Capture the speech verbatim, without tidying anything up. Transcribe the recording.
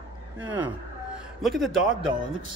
Yeah. Look at the dog doll. It looks